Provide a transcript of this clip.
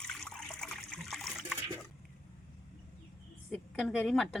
Chicken கறி, mutton.